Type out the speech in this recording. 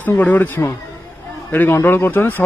ଗୋଡ଼ି ଗୋଡ଼ି ଛୁଆଁ ଏଠି ଗଣ୍ଡଗୋଳ କରୁଛନ୍ତି।